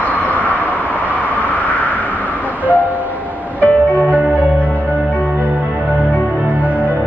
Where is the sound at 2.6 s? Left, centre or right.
Left.